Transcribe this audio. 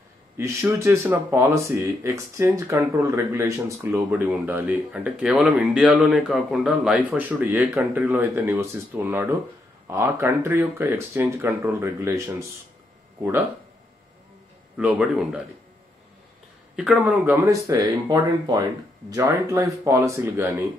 Issue చేసిన policy exchange control రెగ్యులేషన్స్కు లోబడి ఉండాలి. అంటే కేవలం ఇండియాలోనే కాకుండా లైఫ్ అష్యూర్డ్ ఏ కంట్రీలో అయితే నివసిస్తూ ఉన్నాడో ఆ కంట్రీ యొక్క exchange control regulations కూడా లోబడి ఉండాలి. ఇక్కడ మనం గమనిస్తే important point, joint life పాలసీలు కానీ